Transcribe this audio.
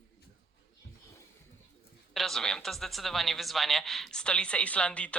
Rozumiem, to zdecydowanie wyzwanie. Stolica Islandii to